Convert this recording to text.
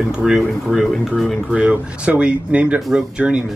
And grew and grew and grew and grew. So we named it Rogue Journeyman.